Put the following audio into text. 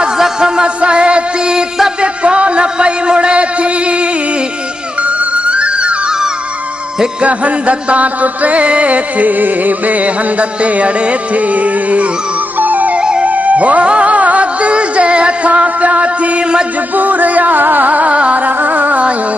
زخم سهي ٿي ته به ڪونه پئي مڙي ٿي. هڪ هنڌ تان ٽٽي ٿي، ٻئي هنڌ تي اڙي ٿي. هو دل جي هٿان پيا ٿي مجبور يار آهيون.